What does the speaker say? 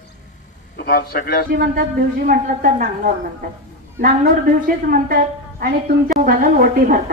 तुम्हाला सगळ्या भिवशी म्हणतात, भिवशी म्हटलं तर नांगनूर म्हणतात, नांगनूर भिवशीच म्हणतात आणि तुमच्या घालून ओटी भरतात.